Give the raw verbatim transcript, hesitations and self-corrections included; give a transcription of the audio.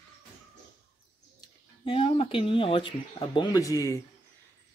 É uma maquininha ótima. A bomba de...